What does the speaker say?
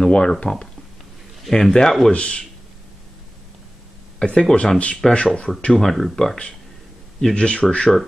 The water pump. And that was, I think it was on special for 200 bucks, just for a short